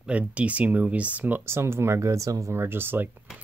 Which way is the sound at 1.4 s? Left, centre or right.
Right.